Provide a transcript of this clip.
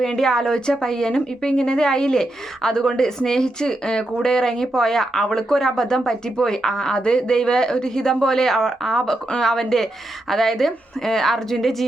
വേണ്ടി ആലോചിച്ച പയ്യനും ഇപ്പം ഇങ്ങനെ ആയില്ലേ. അതുകൊണ്ട് സ്നേഹിച്ച് കൂടെ ഇറങ്ങിപ്പോയ അവൾക്കൊരബദ്ധം പറ്റിപ്പോയി. അത് ദൈവ ഒരു ഹിതം പോലെ അവന്റെ, അതായത് അർജുന്റെ.